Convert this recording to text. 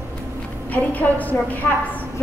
Petticoats nor caps.